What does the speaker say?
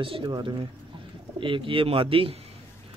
इसके बारे में। एक ये मादी।